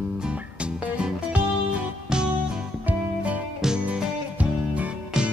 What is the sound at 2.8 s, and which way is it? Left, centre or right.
Music, right.